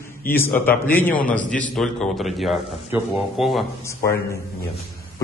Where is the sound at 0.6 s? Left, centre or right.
Centre.